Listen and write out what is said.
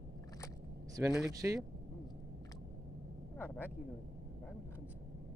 سبان لك شي؟ 4 كيلو، 4 ولا 5.